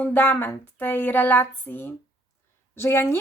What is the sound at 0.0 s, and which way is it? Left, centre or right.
A woman's voice, left.